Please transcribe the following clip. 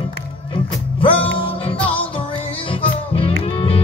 Rolling on the river.